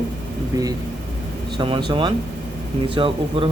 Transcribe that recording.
B সমান সমান নিচে উপরে।